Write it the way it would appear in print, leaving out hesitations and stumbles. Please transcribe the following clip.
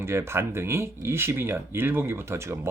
반등이 22년 1분기부터 지금.